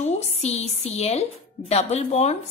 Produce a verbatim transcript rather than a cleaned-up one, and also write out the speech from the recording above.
two C C L double bond.